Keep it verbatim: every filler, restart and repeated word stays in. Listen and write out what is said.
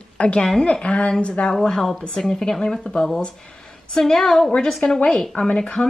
again, and that will help significantly with the bubbles. So now we're just gonna wait. I'm gonna come